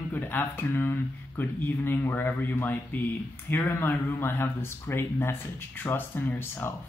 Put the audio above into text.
Good afternoon, good evening, wherever you might be. Here in my room I have this great message, trust in yourself.